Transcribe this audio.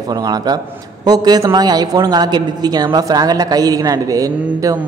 ഐഫോണും കണക്കാം. Okay, നമ്മളാണെങ്കിൽ ഐഫോണും കണക്ക് എടുത്തിരിക്കുകയാണ്. നമ്മളെ ഫ്രാങ്കലിന്റെ കൈ ഇരിക്കണ കണ്ടില്ലേ? എന്റെ.